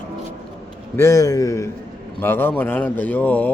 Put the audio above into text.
내일 마감을 하는데요.